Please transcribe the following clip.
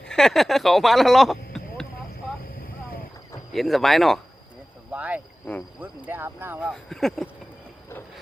เขามาแล้วเหรอ เย็นสบายเนาะ สบาย วึบได้อาบน้ำแล้ว